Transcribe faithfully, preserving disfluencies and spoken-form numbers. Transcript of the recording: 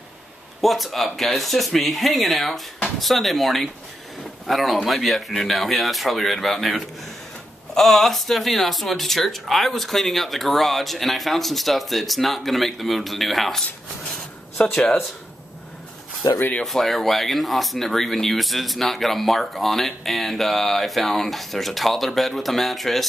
What's up, guys? Just me hanging out Sunday morning. I don't know, it might be afternoon now. Yeah, it's probably right about noon. Uh, Stephanie and Austin went to church. I was cleaning out the garage and I found some stuff that's not gonna make the move to the new house. Such as that Radio Flyer wagon. Austin never even used it. It's not got a mark on it. And uh, I found there's a toddler bed with a mattress.